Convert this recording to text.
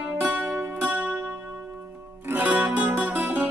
(no speech)